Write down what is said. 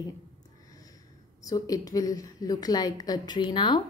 So it will look like a tree now.